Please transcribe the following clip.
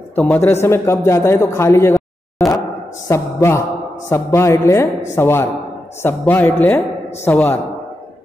તો મદ્રસે મેં કબ જાતા હૈ? તો ખાલી જગા સબ્બા. સબ્બા એટલે સવાર. સબ્બા એટલે સવાર.